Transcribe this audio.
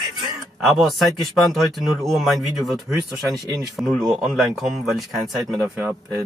Aber seid gespannt, heute 0 Uhr. Mein Video wird höchstwahrscheinlich eh nicht von 0 Uhr online kommen, weil ich keine Zeit mehr dafür habe.